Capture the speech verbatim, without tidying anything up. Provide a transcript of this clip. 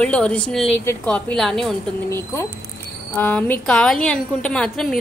ఒరిజినలేటెడ్ copy లానే ఉంటుంది మీకు. మీకు కావాలి అనుకుంటే మాత్రం మీరు.